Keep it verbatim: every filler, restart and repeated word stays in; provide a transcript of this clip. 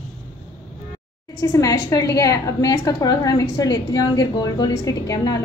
अच्छे से मैश कर लिया है। अब मैं इसका थोड़ा थोड़ा मिक्सचर लेती जाऊँगी और गोल गोल इसकी टिक्कियाँ बना लूँगी।